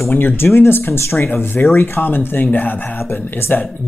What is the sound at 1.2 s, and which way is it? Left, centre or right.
Speech, left.